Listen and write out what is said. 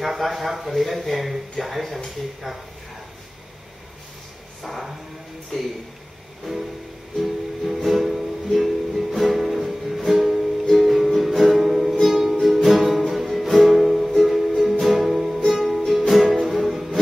ครับได้ครับวันนี้เล่นเพลงอย่าให้ฉันคิดครับ 3 4